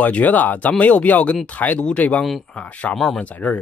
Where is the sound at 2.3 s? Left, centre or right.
Centre.